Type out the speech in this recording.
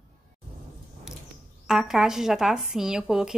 A caixa já tá assim, eu coloquei